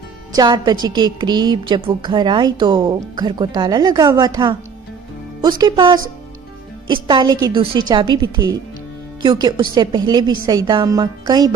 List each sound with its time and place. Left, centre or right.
0.3 s a woman's voice: centre